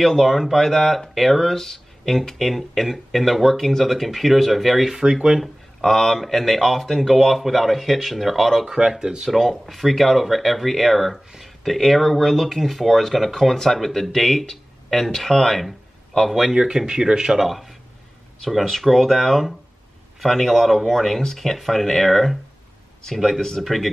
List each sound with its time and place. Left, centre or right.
0.0 s speech: centre
4.9 s speech: centre
5.4 s speech: centre
16.5 s speech: centre
17.4 s speech: centre